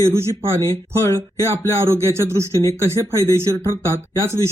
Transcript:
पेरूची पाने, फळ हे आपल्या आरोग्याच्या दृष्टीने कसे फायदेशीर ठरतात याच.